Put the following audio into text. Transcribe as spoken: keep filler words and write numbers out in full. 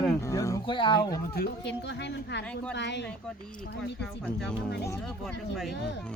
เดี๋ยวหนูค่อยเอา เข็นก็ให้มันผ่านพ้นไป ก็ดี ขอให้มีแต่สิ่งดีๆเข้ามาในชีวิตของอาทิตย์เด้อ